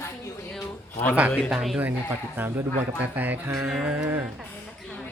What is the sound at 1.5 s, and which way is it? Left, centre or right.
Speech, centre.